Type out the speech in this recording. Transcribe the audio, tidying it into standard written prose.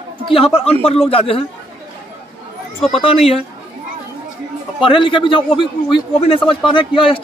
क्योंकि यहाँ पर अनपढ़ लोग ज़्यादा हैं, उसको पता नहीं है। पढ़े लिखे भी वो भी नहीं समझ पा रहे कि यह।